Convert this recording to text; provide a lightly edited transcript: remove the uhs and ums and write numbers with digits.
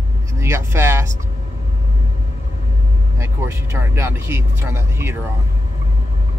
And then you got fast. And of course you turn it down to heat to turn that heater on.